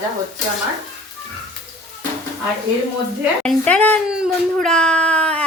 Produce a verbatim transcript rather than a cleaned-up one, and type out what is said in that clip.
হচ্ছে আমার। আর এর মধ্যে টান বন্ধুরা।